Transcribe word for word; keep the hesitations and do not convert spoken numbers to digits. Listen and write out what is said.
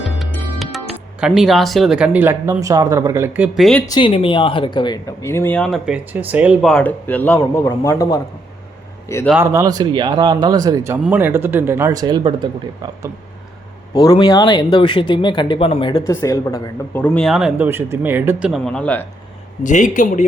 கன்னி ராசி அல்லது கன்னி லக்னம் சார்ந்தவர்களுக்கு பேச்சு இனிமையாக இருக்க வேண்டும். இனிமையான பேச்சு, செயல்பாடு இதெல்லாம் ரொம்ப பிரம்மாண்டமாக இருக்கும். எதாக இருந்தாலும் சரி, யாராக இருந்தாலும் சரி, ஜம்முன்னு எடுத்துகிட்டு இன்றைய நாள் செயல்படுத்தக்கூடிய பிராப்தம். பொறுமையான எந்த விஷயத்தையுமே கண்டிப்பாக நம்ம எடுத்து செயல்பட வேண்டும். பொறுமையான எந்த விஷயத்தையுமே எடுத்து நம்மளால் ஜெயிக்க முடியும்.